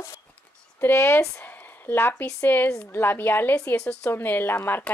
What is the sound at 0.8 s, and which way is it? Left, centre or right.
Speech, left.